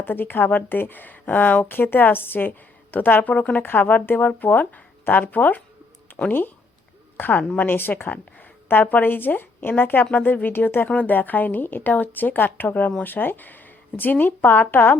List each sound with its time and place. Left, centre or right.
0.0 s speech: left
3.6 s speech: left
7.2 s speech: left
8.1 s a woman's voice: left
10.8 s speech: left